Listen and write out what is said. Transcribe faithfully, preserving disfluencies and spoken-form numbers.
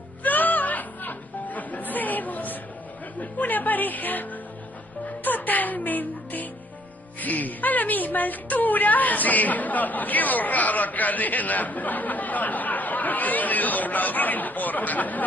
Dos. Seremos una pareja totalmente Sí. a la misma altura. Sí. Quedó raro acá, nena. Quedó medio doblado, pero no importa.